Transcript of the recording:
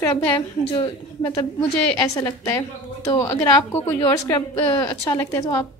Scrub है जो मतलब मुझे ऐसा लगता है। तो अगर आपको कोई और स्क्रब अच्छा लगता है तो आप।